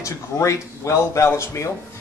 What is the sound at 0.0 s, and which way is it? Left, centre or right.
Speech, left.